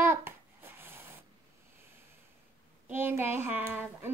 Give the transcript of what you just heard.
And I have a